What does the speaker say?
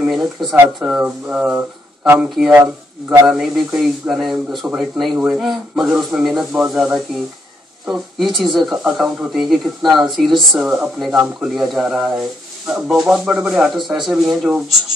मेहनत के साथ काम किया, गाना नहीं भी, कई गाने सुपरहिट नहीं हुए, मगर उसमें मेहनत बहुत ज़्यादा की। तो ये चीज़ अकाउंट होती है कि कितना सीरियस अपने काम को लिया जा रहा है। बहुत बड़े बड़े आर्टिस्ट ऐसे भी हैं जो।